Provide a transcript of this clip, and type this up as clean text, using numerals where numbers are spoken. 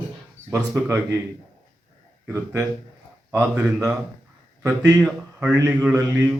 ಬರ್ಸ್ಬೇಕಾಗಿ ಇರುತ್ತೆ. ಆದ್ದರಿಂದ ಪ್ರತಿ ಹಳ್ಳಿಗಳಲ್ಲಿ.